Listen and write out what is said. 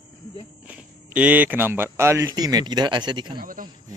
एक number ultimate. इधर ऐसे दिखा ना।